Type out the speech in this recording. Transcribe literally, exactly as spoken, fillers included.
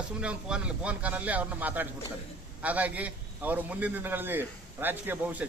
ಸುಮ್ಮನೆ ಒಂದು ಫೋನಲ್ಲಿ ಫೋನ್ ಕಾಲಲ್ಲಿ ಅವ್ರನ್ನ ಮಾತಾಡಿಸ್ಬಿಡ್ತಾರೆ. ಹಾಗಾಗಿ ಅವರು ಮುಂದಿನ ದಿನಗಳಲ್ಲಿ ರಾಜಕೀಯ ಭವಿಷ್ಯ.